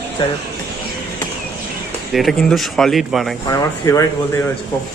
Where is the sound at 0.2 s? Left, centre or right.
Centre.